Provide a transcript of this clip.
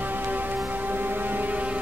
(no speech)